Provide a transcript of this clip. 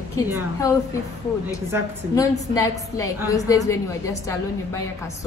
Kids healthy food. Exactly. Not snacks like those days when you are just alone, you buy a.